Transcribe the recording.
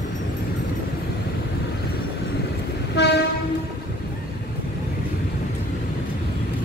(no speech)